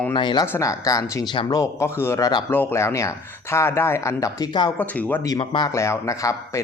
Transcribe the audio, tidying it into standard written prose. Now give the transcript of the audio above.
ในลักษณะการชิงแชมป์โลกก็คือระดับโลกแล้วเนี่ยถ้าได้อันดับที่ 9 ก็ถือว่าดีมากๆแล้วนะครับเป็น